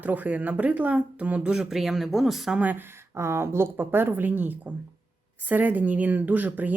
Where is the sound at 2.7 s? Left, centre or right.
Right.